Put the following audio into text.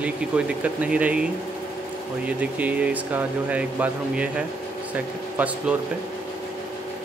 की कोई दिक्कत नहीं रहेगी। और ये देखिए, ये इसका जो है एक बाथरूम ये है second first floor पे।